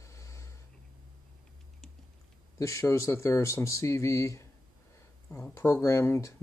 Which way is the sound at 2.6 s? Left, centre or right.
Left.